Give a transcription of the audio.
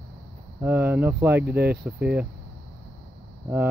No flag today, Sophia.